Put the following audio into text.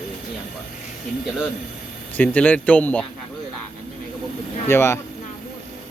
อีหยังก่อน สินเจริญ สินเจริญจมบ่ ย่างคักเลย ลากกันยังไงก็บ่ขึ้นแล้ว อย่าว่า หน้ามืด